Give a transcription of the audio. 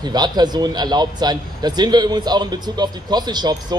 Privatpersonen erlaubt sein. Das sehen wir übrigens auch in Bezug auf die Coffeeshops so.